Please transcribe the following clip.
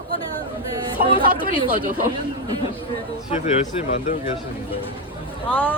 서울 사투리 써줘. 서울. 뒤에서 열심히 만들고 계시는데. 아.